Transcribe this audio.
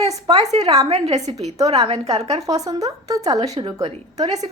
Spicy ramen recipe. তো ramen কার কার পছন্দ? তো চলো শুরু করি। তো রেসিপি।